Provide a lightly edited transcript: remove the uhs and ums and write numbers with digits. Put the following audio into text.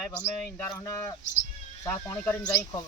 સાહેબ, અમે ઇન્દારોના સાફ પાણી કરીને જઈ.